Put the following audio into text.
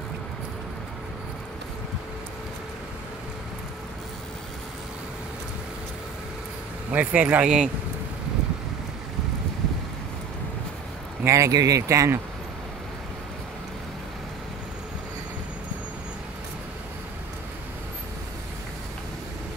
Wilfrid Laurier. J'ai le temps, là.